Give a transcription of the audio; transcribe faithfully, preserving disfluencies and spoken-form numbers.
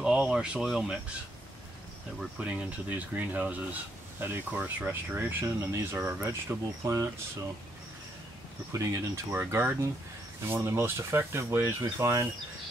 All our soil mix that we're putting into these greenhouses at Ecorse Restoration, and these are our vegetable plants, so we're putting it into our garden. And one of the most effective ways we find